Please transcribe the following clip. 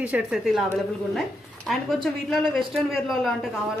T shirts అయితే ఇలా అవైలబుల్గా ఉన్నాయి. అండ్ కొంచెం వీటిలో వెస్ట్రన్ వేర్లో అంటే కావాలి.